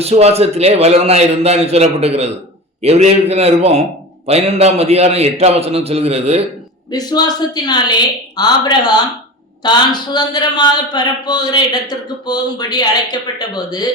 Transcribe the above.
விசுவாசத்திலே வல்லவனாய் இருந்தான் என்று சொல்லப்பட்டிருக்கிறது. எபிரேயருக்கு நிருபம் 12ஆம் அதிகாரம் 8ஆம் வசனம் சொல்கிறது. விசுவாசத்தினாலே ஆபிரகாம் தான் சுதந்திரமாக பெறப்போகிற இடத்திற்கு போகும்படி அழைக்கப்பட்ட போது.